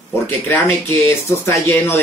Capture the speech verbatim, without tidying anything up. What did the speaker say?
Porque créame que esto está lleno de